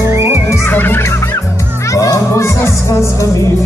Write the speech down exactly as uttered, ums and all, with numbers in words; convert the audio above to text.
С тобой, похож сказками.